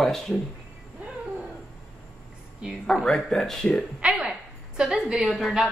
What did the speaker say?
Question. Excuse me. I wrecked that shit. Anyway, so this video turned out